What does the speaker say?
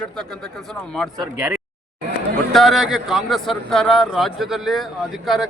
ಇರ್ತಕ್ಕಂಥ ಕೆಲಸ ನಾವು ಮಾಡ್ತೀವಿ. ಒಟ್ಟಾರೆಯಾಗಿ ಕಾಂಗ್ರೆಸ್ ಸರ್ಕಾರ ರಾಜ್ಯದಲ್ಲಿ ಅಧಿಕಾರ.